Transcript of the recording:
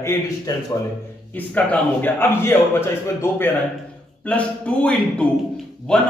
ए distance वाले, इसका काम हो गया। अब ये और बचा, इसमें दो पेयर है, +2 इंटू 1।